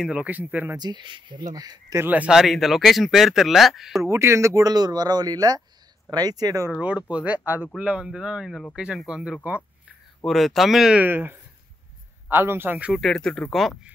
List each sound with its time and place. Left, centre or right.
0.1 s speech: right
1.4 s speech: right
2.0 s speech: right
2.3 s speech: centre
4.0 s speech: right
4.6 s speech: right
6.8 s speech: right
7.8 s speech: centre
9.5 s speech: right
10.2 s speech: centre
11.0 s a man's voice: right
12.9 s speech: centre